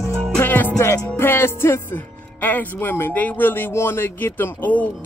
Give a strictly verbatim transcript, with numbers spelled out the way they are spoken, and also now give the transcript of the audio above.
Past that, past tense. Ask women, they really wanna get them old.